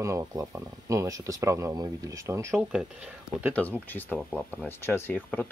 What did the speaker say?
Клапана. Ну, насчет исправного мы видели, что он щелкает. Вот это звук чистого клапана. Сейчас я их протру.